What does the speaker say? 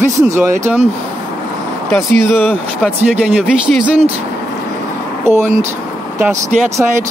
Wissen sollte, dass diese Spaziergänge wichtig sind und dass derzeit